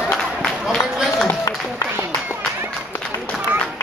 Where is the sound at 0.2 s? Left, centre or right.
Centre.